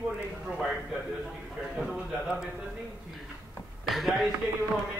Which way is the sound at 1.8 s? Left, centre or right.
Centre.